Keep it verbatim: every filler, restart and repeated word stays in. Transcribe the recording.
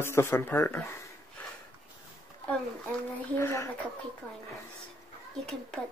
That's the fun part. Yeah. Um, and then here's all the cupcake liners. You can put